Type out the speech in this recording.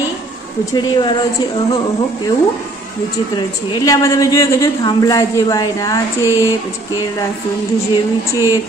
પૂંછડીવાળો છે. અહો અહો, કેવું વિચિત્ર છે. એટલે આમાં તમે જોઈએ કે જો થાંભલા જેવા એના છે, પછી કેરડા સૂંઢ જેવી છે.